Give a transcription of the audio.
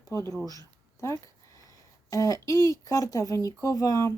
Podróży, tak? I karta wynikowa.